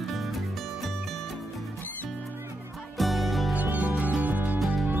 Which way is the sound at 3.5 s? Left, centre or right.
Centre.